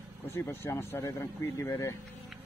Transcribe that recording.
Così possiamo stare tranquilli per.